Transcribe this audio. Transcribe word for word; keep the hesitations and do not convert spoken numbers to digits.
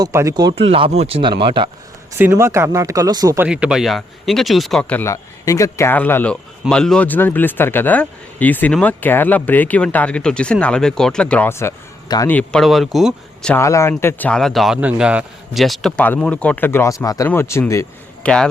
ఒక పది కోట్లు లాభం వచ్చిందనమాట. సినిమా కర్ణాటకలో సూపర్ హిట్ భయ్యా, ఇంకా చూసుకోక్కర్లా. ఇంకా కేరళలో మల్లు అర్జున్ అని పిలుస్తారు కదా, ఈ cinema Kerala break even target వచ్చేసి నలభై కోట్ల గ్రాస్. కానీ ఇప్పటి వరకు చాలా అంటే చాలా దారుణంగా జస్ట్ పదమూడు కోట్ల గ్రాస్ మాత్రమే వచ్చింది కేరళ.